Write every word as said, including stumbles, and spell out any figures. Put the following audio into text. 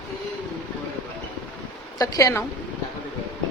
তো খেয়ে নাও।